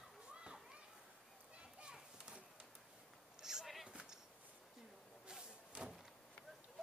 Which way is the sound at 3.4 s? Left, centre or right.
Centre.